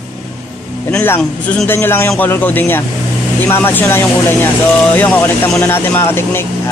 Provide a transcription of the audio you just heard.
Ganun lang. Susundan nyo lang yung color coding niya. I-match nyo lang yung kulay niya. So yun, kukonekta muna natin mga kateknik.